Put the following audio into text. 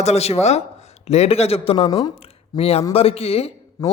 అరుణాచల శివ, లేటుగా చెప్తున్నాను, మీ అందరికీ.